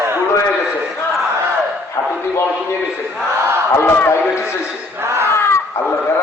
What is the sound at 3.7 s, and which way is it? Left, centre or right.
Speech, left.